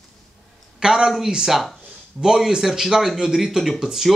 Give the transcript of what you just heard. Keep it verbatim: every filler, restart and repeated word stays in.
Cara Luisa, voglio esercitare il mio diritto di opzione.